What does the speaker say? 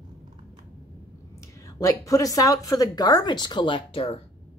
Like put us out for the garbage collector.